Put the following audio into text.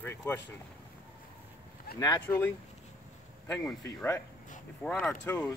Great question. Naturally, penguin feet, right? If we're on our toes,